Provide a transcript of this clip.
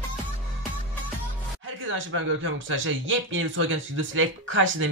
Herkese merhaba, ben Görkem Yüksel. Yepyeni bir Soul Games videosu ile karşınızdayım.